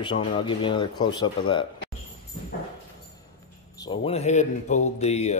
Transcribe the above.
On it. I'll give you another close-up of that. So I went ahead and pulled the